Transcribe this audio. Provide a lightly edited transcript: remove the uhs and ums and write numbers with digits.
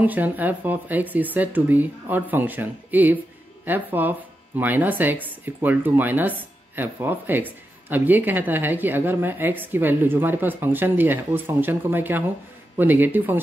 Function f of x is said to be odd function if f of minus x equal to minus f of x। अब ये कहता है कि अगर मैं x की वैल्यू जो हमारे पास फंक्शन दिया है उस फंक्शन को मैं क्या हूँ, वो नेगेटिव फंक्शन।